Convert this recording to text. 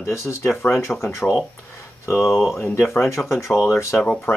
This is differential control. So in differential control, there are several parameters.